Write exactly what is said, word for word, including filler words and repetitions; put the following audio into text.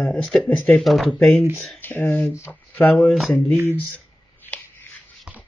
Step by step how to paint uh, flowers and leaves.